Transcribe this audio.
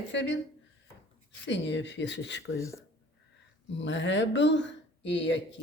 Це він синьою фішечкою. Мебл і які.